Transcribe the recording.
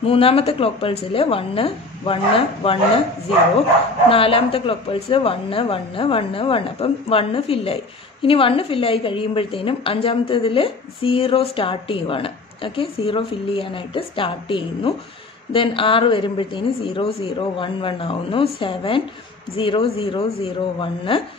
മൂന്നാമത്തെ ക്ലോക്ക് പൾസിൽ 1 1 1 0. നാലാമത്തെ clock pulse 1 1 1 1. അപ്പം 1 ഫില്ലായി. ഇനി 1 ഫില്ലായി കഴിയുമ്പോഴത്തേനും അഞ്ചാമത്തേതിൽ 0 സ്റ്റാർട്ട് ചെയ്യുവാണ്. ഓക്കെ, 0 ഫില്ല് ചെയ്യാനായിട്ട് സ്റ്റാർട്ട് ചെയ്യുന്നു. Then 6 വരുമ്പോഴത്തേനും 0 0 1 1 ആവുന്നു. 7 0 0 0 1.